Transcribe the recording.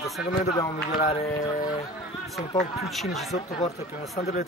Secondo me dobbiamo migliorare, siamo un po' più cinici sotto porta, perché nonostante le